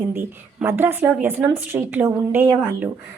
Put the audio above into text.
మద్రాసులో వ్యసనం స్ట్రీట్లో వుండేవాళ్ళు.